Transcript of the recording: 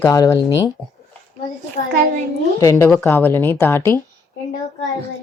కాలువల్ని, రెండవ కావలిని దాటి. రెండవ కాలువని.